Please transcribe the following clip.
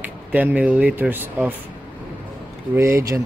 10 milliliters of reagent.